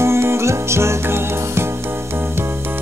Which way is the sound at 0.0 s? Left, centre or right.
Right.